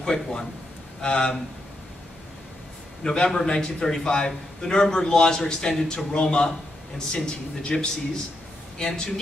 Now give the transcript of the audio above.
Quick one. November of 1935, the Nuremberg Laws are extended to Roma and Sinti, the Gypsies, and to